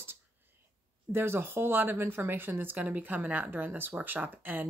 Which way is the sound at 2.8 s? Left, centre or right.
Right.